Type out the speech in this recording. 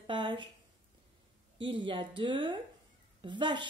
Page? Il y a deux vaches.